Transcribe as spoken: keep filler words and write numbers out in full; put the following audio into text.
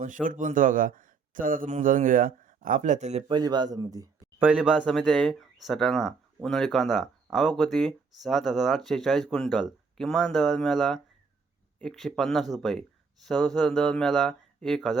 पण शेवटपर्यंत बघा. चला तर मग जाणून घेऊया आपल्या हातातली पहिली बाजार समिती. पहिली बाजार समिती आहे सटाणा उन्हाळी कांदा. आवक होती सात हजार आठशे चाळीस क्विंटल. किमान दर मिळाला एकशे पन्नास रुपये. सर्वसाधारण दर मिळाला एक हजार.